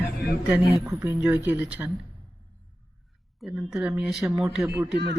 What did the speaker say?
आणि त्यांनी खूप एन्जॉय केलं छान. त्यानंतर आम्ही अशा मोठ्या बोटीमध्ये.